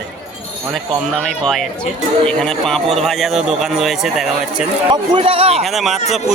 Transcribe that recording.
অনেক কম দামেই পাওয়া যাচ্ছে। এখানে পাঁপড় ভাজারও দোকান রয়েছে, দেখা পাচ্ছেন। এখানে মাত্র।